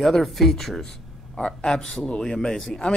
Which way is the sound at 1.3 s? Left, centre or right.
Left.